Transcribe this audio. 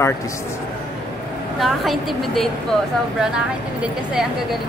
Artists? Nakaka-intimidate po. Sobra. Nakaka-intimidate kasi ang gagaling.